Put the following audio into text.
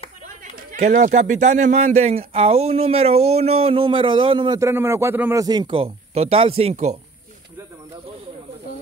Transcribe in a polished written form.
Que los capitanes manden a un número 1, número 2, número 3, número 4, número 5. Total 5.